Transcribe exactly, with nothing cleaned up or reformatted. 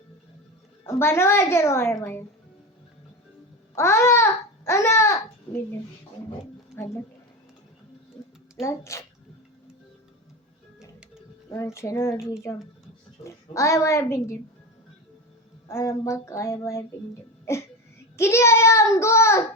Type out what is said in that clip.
Bana vereceksin o arabayı. Ana! Ana! Bindim. Anne. Lan. Ben seni öldüreceğim. Arabaya bindim. Anam bak, arabaya bindim. Gidiyorum, gol.